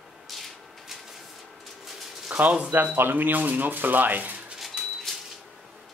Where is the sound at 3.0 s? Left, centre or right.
Right.